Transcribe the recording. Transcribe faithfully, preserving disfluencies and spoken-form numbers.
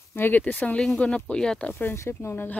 Mahigit isang linggo na po yata, friendship, nung nag